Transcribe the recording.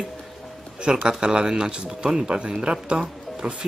Shortcut care îl avem în acest buton din partea din dreapta, profil.